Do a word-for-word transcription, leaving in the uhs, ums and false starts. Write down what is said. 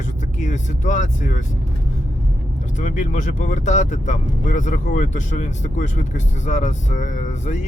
У такій ситуації ось автомобіль може повертати там, ви розраховуєте, що він з такою швидкістю зараз е, заїде.